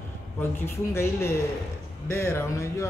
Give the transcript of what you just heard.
Wakifunga ile dera, unajua.